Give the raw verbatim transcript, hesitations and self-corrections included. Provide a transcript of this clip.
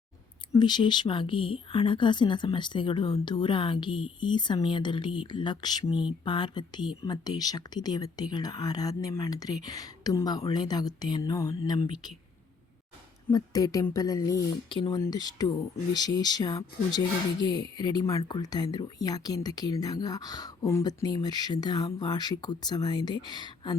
ವಿಶೇಷವಾಗಿ ಹಣಕಾಸಿನ ಸಮಸ್ಯೆಗಳು ದೂರ ಆಗಿ ಈ ಸಮಯದಲ್ಲಿ ಲಕ್ಷ್ಮಿ, ಪಾರ್ವತಿ ಮತ್ತು ಶಕ್ತಿ ದೇವತೆಗಳ ಆರಾಧನೆ ಮಾಡಿದ್ರೆ ತುಂಬ ಒಳ್ಳೆಯದಾಗುತ್ತೆ ಅನ್ನೋ ನಂಬಿಕೆ. ಮತ್ತು ಟೆಂಪಲಲ್ಲಿ ಕೆಲವೊಂದಷ್ಟು ವಿಶೇಷ ಪೂಜೆಗಳಿಗೆ ರೆಡಿ ಮಾಡ್ಕೊಳ್ತಾಯಿದ್ರು. ಯಾಕೆ ಅಂತ ಕೇಳಿದಾಗ ಒಂಬತ್ತನೇ ವರ್ಷದ ವಾರ್ಷಿಕೋತ್ಸವ ಇದೆ.